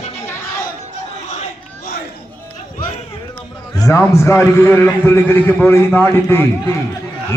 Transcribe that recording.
സാംസ്കാരിക കേരളം തുള്ളിക്കളിക്കുമ്പോൾ ഈ നാടിന്റെ.